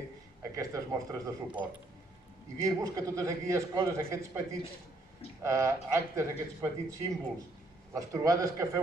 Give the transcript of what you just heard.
Aquestes mostres de suport. I dir-vos que totes aquelles coses, aquests petits actes, aquests petits símbols, les trobades que feu.